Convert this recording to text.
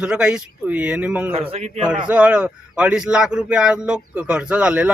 दुसरं काहीच हे नाही मग. खर्च किती आला? खर्च 2.5 लाख रुपये आज लोक खर्च झालेला.